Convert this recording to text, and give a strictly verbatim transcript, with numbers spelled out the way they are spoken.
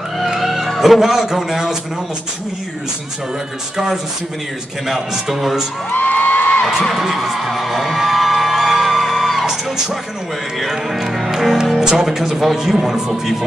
A little while ago now, it's been almost two years since our record Scars and Souvenirs came out in stores. I can't believe it's been that long. We're still trucking away here. It's all because of all you wonderful people.